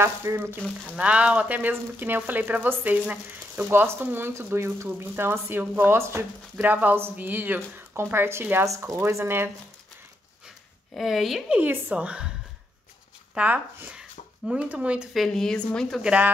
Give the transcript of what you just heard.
Firme aqui no canal, até mesmo que nem eu falei pra vocês, né? Eu gosto muito do YouTube, então, assim, eu gosto de gravar os vídeos, compartilhar as coisas, né? E é isso, ó, tá? Muito, muito feliz, muito grata.